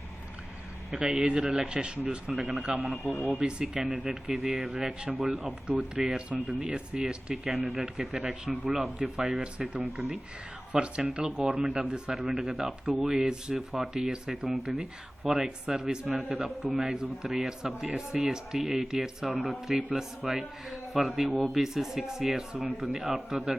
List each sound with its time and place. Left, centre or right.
0.9 s speech: right
2.3 s speech: centre
2.6 s speech: centre
3.0 s speech: centre
3.4 s speech: centre
5.6 s speech: centre
7.4 s speech: centre
10.7 s speech: centre